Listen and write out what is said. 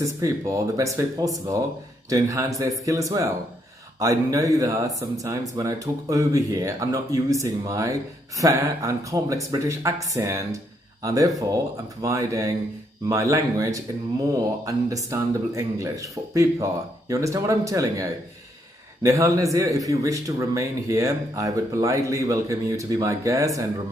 People the best way possible to enhance their skill as well. I know that sometimes when I talk over here, I'm not using my fair and complex British accent, and therefore I'm providing my language in more understandable English for people. You understand what I'm telling you? Nihal Nazir, if you wish to remain here, I would politely welcome you to be my guest and